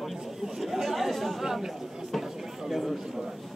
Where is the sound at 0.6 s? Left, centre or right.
Centre.